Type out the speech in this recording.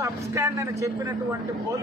Abscond అని చెప్పినటువంటి police.